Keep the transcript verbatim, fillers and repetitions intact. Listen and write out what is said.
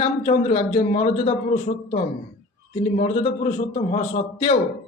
রামচন্দ্র একজন মর্যাদা পুরুষোত্তম, তিনি মর্যাদা পুরুষোত্তম হওয়া সত্ত্বেও।